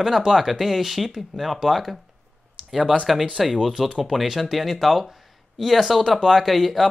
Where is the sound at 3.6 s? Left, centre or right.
Centre.